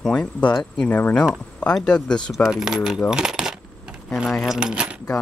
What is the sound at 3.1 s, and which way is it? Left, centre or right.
Coin, centre.